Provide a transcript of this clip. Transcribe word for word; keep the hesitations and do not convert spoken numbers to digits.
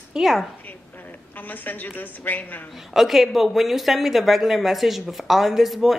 Yeah. Okay, but I'm gonna send you this right now. Okay, but when you send me the regular message without invisible.